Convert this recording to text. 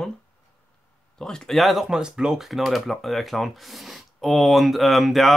Doch, ja, doch, man ist Bloke, genau, der Clown. Und der